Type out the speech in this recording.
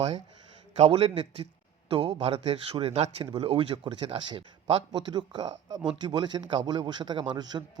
হয়। কাবুলের নেতৃত্ব ভারতের সুরে নাচছেন বলে অভিযোগ করেছেন আসেফ। পাক প্রতিরক্ষা মন্ত্রী বলেছেন, কাবুলে বসে থাকা মানুষজন।